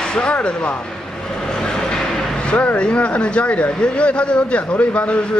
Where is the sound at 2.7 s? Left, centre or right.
Left.